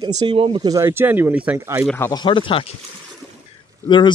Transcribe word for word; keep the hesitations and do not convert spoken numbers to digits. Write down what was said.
And see one, because I genuinely think I would have a heart attack. There has